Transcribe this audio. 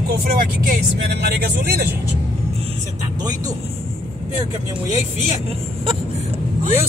Eu falei, ué, o que que é isso? Minha Maria Gasolina, gente. Você tá doido? Perca minha mulher e fia. Deus.